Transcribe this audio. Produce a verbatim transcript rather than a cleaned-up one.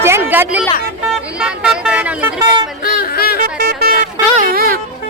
ಏನ್ ಗದ್ಲಿಲ್ಲ. ಇಲ್ಲ ಅಂತ ಹೇಳಿದ್ರೆ ನಾವು ನಿಂದ್ರಬೇಕು. ಮಂದಿ.